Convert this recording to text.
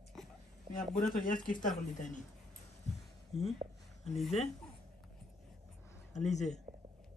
তুমি আব্বুরে তো ইয়াস ইফতার করলি তাই নি? আলিজে, আলিজে।